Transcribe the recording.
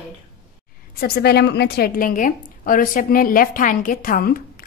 सबसे पहले हम अपने थ्रेड लेंगे और उसे अपने लेफ्ट हैंड के थंब।